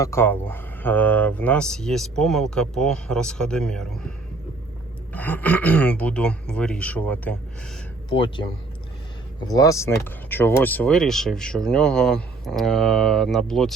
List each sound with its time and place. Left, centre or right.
0.0 s speech: centre
5.1 s speech: centre
8.1 s speech: centre